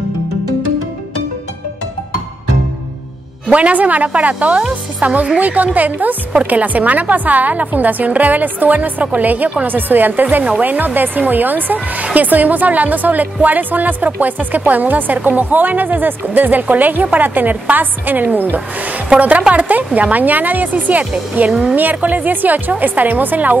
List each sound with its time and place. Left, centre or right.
3.4 s a woman's voice: right
21.5 s a woman's voice: centre
21.7 s speech: right